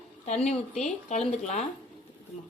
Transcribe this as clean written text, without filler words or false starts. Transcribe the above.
தண்ணி ஊற்றி கலந்துக்கலாம்.